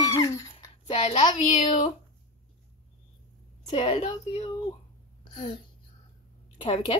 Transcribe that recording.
Say I love you. Say I love you. Can I have a kiss?